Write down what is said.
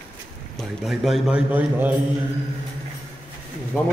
Bye, bye, bye, bye, bye, bye. Nos vamos.